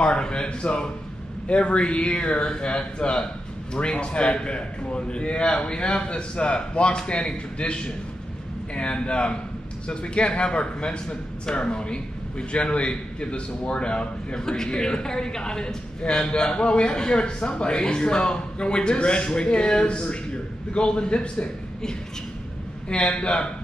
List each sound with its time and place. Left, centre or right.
0.0 s a man's voice: left
22.8 s a man's voice: left